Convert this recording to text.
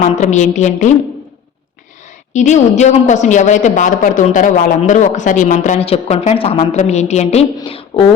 మంత్రం ఏంటి అంటే, ఇది ఉద్యోగం కోసం ఎవరైతే బాధపడుతూ ఉంటారో వాళ్ళందరూ ఒకసారి ఈ మంత్రాన్ని చెప్పుకోండి ఫ్రెండ్స్. ఆ మంత్రం ఏంటి అంటే, ఓ.